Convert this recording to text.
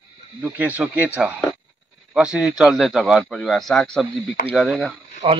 दुखेसो के छ, कसरी चल्दैछ घर परिवार, सागसब्जी बिक्री गरेर? हजुर।